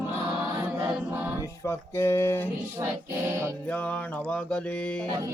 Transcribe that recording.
ವಿಶ್ವಕ್ಕೆ ಕಲ್ಯಾಣವಾಗಲಿ.